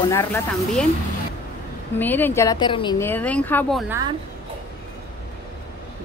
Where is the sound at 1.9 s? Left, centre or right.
Centre.